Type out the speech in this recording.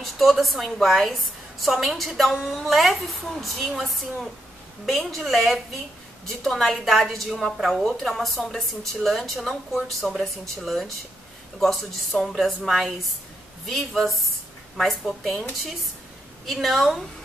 Todas são iguais, somente dá um leve fundinho, assim, bem de leve, de tonalidade de uma para outra. É uma sombra cintilante, eu não curto sombra cintilante, eu gosto de sombras mais vivas, mais potentes, e não